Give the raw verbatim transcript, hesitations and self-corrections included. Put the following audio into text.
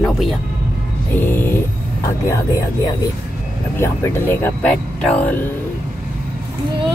No भैया, ये आगे आगे आगे आगे। अब यहाँ पे डलेगा पेट्रोल।